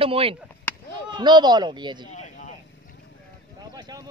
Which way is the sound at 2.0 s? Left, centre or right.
Left.